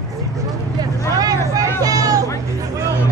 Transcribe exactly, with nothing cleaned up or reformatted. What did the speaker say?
All right, Roberto.